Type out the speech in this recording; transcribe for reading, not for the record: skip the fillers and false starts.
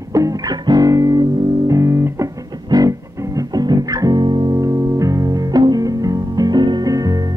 (no speech)